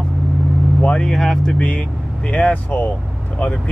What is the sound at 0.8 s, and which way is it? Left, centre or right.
Speech, centre.